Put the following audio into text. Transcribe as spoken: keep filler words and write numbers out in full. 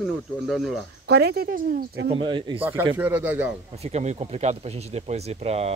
Minutos andando lá. quarenta e três minutos. É como, isso Pra fica, Cachoeira das Almas. Fica meio complicado pra gente depois ir pra...